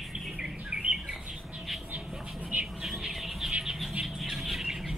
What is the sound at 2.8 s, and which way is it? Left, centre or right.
Bird, centre.